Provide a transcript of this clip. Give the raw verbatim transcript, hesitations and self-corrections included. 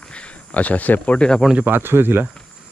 ଆଚ୍ଛା, ସେପଟେ ଆପଣ ଯେଉଁ ପାଥୱେ ଥିଲା।